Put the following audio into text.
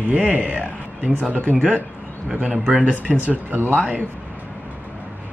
Yeah, things are looking good. We're gonna burn this Pinsir alive.